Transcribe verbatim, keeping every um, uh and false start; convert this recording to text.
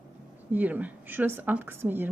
yirmi. Şurası alt kısmı yirmi.